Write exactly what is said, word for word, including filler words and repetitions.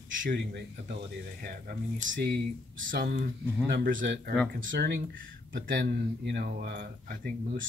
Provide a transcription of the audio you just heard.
shooting the ability they have. I mean, you see some Mm-hmm. numbers that are Yeah. concerning, but then, you know, uh, I think Moose